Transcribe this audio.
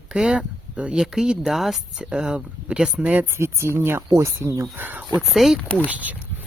Який дасть рясне цвітіння осінню. Оцей кущ.